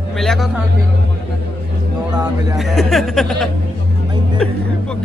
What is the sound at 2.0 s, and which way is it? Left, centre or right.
Speech, centre.